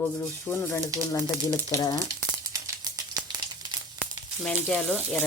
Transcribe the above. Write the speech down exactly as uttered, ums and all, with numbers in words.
ఒక స్పూన్ రెండు స్పూన్లు అంతా జీలకర్ర, మెంత్యాలు, ఎర్ర.